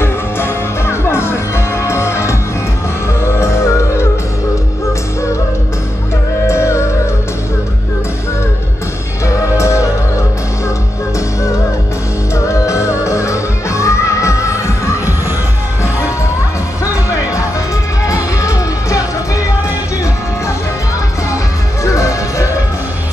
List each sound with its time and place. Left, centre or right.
0.0 s music: left
6.4 s music: left
9.3 s music: left
12.4 s music: left
18.0 s music: left
21.8 s music: left